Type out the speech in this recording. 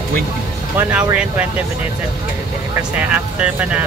20. 1 hour and 20 minutes and we are there. Kasi after pa na.